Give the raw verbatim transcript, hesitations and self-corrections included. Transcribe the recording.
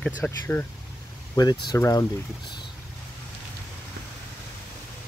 Architecture with its surroundings.